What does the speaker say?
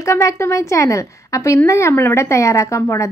Welcome back to my channel. അപ്പോൾ ഇന്ന് നമ്മളിവിടെ തയ്യാറാക്കാൻ പോണത്